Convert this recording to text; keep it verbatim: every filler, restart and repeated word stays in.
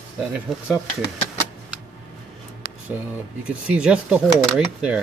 that it hooks up to. So you can see just the hole right there.